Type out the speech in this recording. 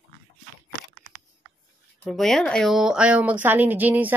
Ano ba yan? Ayaw, ayaw magsali ni Jenny sa